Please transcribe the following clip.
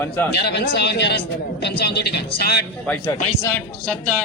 1155, 1155, दो ठिकाण. 60, 65, 65, 70.